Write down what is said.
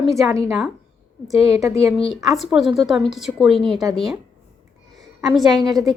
আমি জানি না যে এটা দিয়ে আমি আজ পর্যন্ত তো আমি কিছু করিনি এটা দিয়ে, আমি জানি না এটা দিয়ে।